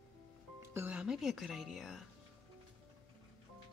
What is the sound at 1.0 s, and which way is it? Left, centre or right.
Speech, left.